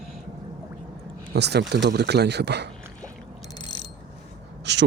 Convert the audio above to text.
Następny dobry kleń chyba.